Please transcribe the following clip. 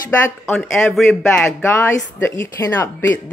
Back on every bag, guys, that you cannot beat.